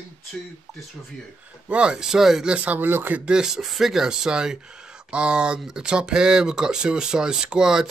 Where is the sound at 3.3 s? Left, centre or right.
Centre.